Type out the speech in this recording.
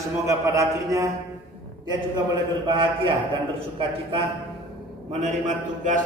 Semoga pada akhirnya dia juga boleh berbahagia dan bersukacita menerima tugas.